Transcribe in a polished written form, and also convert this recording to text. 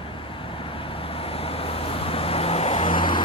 (no speech)